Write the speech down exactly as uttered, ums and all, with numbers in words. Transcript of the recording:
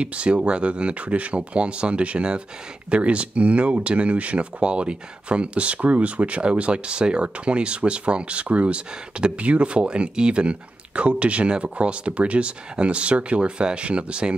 Seal rather than the traditional Poinçon de Genève. There is no diminution of quality from the screws, which I always like to say are twenty Swiss franc screws, to the beautiful and even Côte de Genève across the bridges and the circular fashion of the same.